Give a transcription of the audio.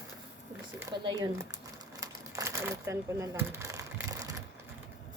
Gisi pala yun. Palitan ko na lang.